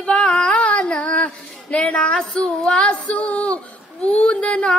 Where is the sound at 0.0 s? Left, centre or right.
Left.